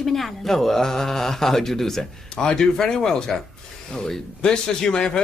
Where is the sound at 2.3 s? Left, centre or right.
Left.